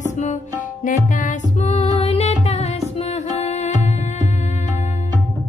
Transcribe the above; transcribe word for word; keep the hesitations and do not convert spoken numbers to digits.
स्मो नतास्मो नतास्मः।